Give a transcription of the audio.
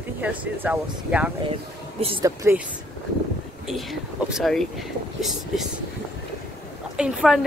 Here since I was young, and this is the place. Oh, sorry. This in front.